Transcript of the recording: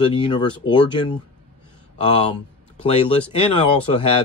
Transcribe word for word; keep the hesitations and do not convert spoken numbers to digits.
The Universe Origin um, playlist, and I also have